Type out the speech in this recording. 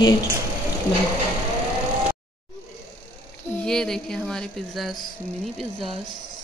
ये देखिए हमारे pizzas, mini pizzas.